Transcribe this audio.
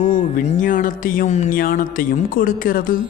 விஞ்ஞானத்தையும் ஞானத்தையும் கொடுக்கிறது.